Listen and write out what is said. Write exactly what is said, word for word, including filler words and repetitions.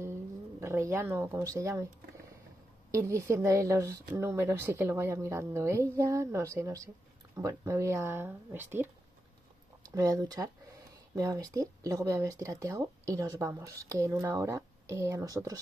Rellano, como se llame. Ir diciéndole los números y que lo vaya mirando ella, no sé, no sé. Bueno, me voy a vestir, me voy a duchar, me voy a vestir, luego voy a vestir a Tiago y nos vamos, que en una hora eh, a nosotros.